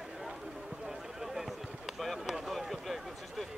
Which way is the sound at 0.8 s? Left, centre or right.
Centre.